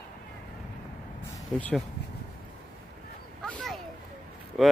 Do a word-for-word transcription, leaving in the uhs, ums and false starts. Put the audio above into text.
좀 쉬어. 아빠.